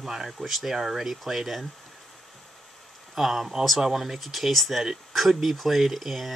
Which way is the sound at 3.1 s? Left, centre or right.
Centre.